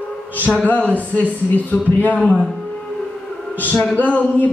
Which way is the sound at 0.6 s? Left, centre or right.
Left.